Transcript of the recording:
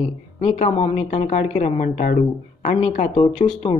నీకా మామ్ని తన కాడికి రమ్మంటాడు. అండ్ నీకాతో చూస్తూ.